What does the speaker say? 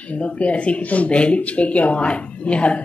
लोग ऐसे कि तुम दहलीज पे क्यों आए, ये हद।